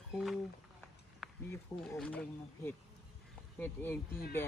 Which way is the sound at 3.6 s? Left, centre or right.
Centre.